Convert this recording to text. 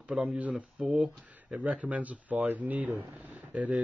but I'm using a 4. It recommends a 5 needle. It